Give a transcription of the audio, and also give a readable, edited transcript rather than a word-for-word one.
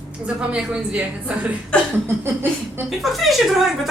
Zapomnę jakąś zwierzę, sorry. I faktycznie trochę jakby.